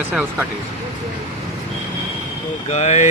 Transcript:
कैसा है उसका टेस्ट। तो गाइस।